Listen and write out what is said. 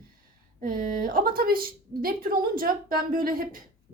Ama tabii Neptün olunca ben böyle hep.